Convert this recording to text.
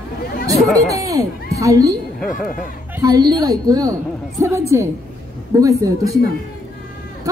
효린의 달리? 달리가 있고요. 세 번째 뭐가 있어요? 또 신화.